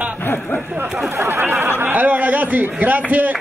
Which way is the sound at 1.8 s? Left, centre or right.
Right.